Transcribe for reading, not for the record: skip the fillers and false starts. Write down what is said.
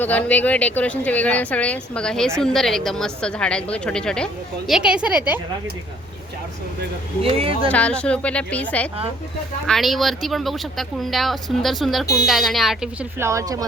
बघा, वेगवेगळे डेकोरेशनचे वेगवेगळे सगळे. बघा, हे सुंदर आहेत एकदम, मस्त झाड आहेत बघा छोटे छोटे. ये कैसे रहते? 400 रुपयाला पीस आहेत. आणि वरती पण बघू शकता कुंड्या, सुंदर सुंदर कुंड्या आहेत आणि आर्टिफिशियल फ्लॉवरचे.